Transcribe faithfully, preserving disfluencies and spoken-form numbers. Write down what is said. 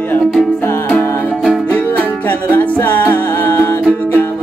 Hilangkan rasa.